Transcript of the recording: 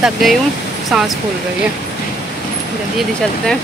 थक गई हूँ, सांस फूल रही है। जल्दी जल्दी चलते हैं।